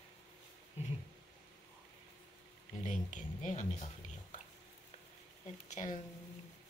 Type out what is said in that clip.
濡れんけんね、雨が降りようから。やっちゃん。